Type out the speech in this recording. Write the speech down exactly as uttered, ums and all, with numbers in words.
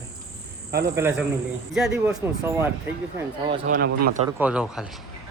હાલો, પેલા જમી લઈએ. બીજા દિવસનું સવાર થઈ ગયું છે ને સવાર સવારના પરમાં તડકો જો ખાલી.